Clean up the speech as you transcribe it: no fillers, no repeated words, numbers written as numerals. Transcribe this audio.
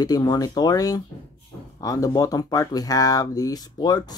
Monitoring. On the bottom part, we have the sports.